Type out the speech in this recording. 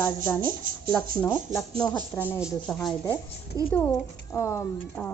ರಾಜಧಾನಿ ಲಕ್ನೋ. ಲಕ್ನೋ ಹತ್ರನೇ ಇದು ಸಹ ಇದೆ. ಇದು.